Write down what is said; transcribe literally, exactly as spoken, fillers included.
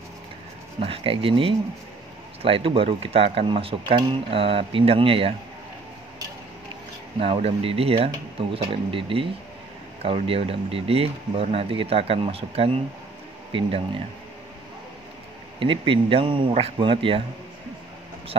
Nah, kayak gini. Setelah itu baru kita akan masukkan uh, pindangnya ya. Nah, udah mendidih ya, tunggu sampai mendidih. Kalau dia udah mendidih, baru nanti kita akan masukkan pindangnya. Ini pindang murah banget ya.